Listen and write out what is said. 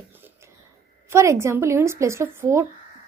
For example units ప్లేస్లో 4.